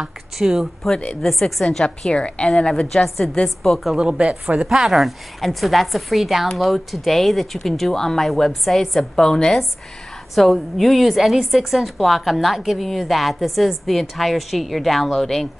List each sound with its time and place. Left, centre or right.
0.0 s speech: centre
1.2 s a woman's voice: centre
3.9 s speech: centre
4.6 s speech: centre
4.9 s a woman's voice: centre
10.3 s a woman's voice: centre